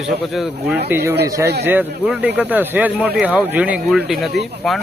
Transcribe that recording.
શકો છો, ગુલટી જેવડી સાઈઝ છે. ગુલટી કરતા સહેજ મોટી, હાવ ઝીણી ગુલટી નથી.